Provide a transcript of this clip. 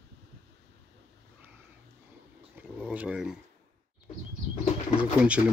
Продолжаем. Закончили.